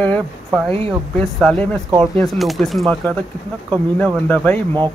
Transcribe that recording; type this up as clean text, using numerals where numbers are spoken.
अरे भाई अबे साले, मैं स्कॉर्पियन से लोकेशन मार्क कर रहा था, कितना कमीना बंदा भाई। मौका।